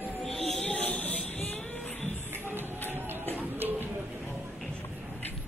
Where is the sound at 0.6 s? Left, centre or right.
Left.